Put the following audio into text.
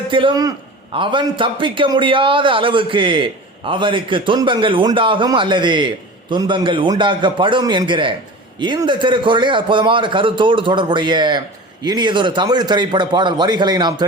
அவன் தப்பிக்க முடியாத அளவுக்கு அவனுக்கு துன்பங்கள் உண்டாகும் அல்லது துன்பங்கள் உண்டாக்கப்படும் என்கிற இந்த திருக்குறளின் அற்புதமான கருத்தோடு தொடர்புடைய இனியதொரு தமிழ் திரைப்பட பாடல் வரிகளை நாம்.